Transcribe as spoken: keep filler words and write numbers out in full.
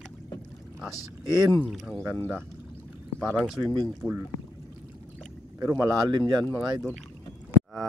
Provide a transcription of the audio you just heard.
As in, ang ganda. Parang swimming pool. Pero malalim yan mga idol.